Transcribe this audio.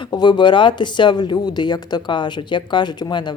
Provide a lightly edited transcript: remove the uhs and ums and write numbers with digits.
Вибиратися в люди, як то кажуть. Як кажуть у мене.